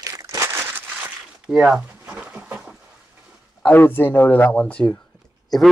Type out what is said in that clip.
Yeah. I would say no to that one too. If it